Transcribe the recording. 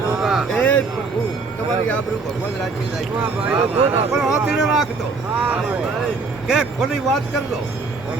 હે પ્રભુ, તમારી આબરૂ ભગવાન રાખી જાય, પણ હાથીને રાખતો કે ખોલી વાત કર દો.